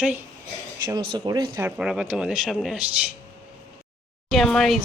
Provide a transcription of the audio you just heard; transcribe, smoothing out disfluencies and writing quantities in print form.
সমস্ত করে তারপর আবার তোমাদের সামনে আসছি। আমার এই।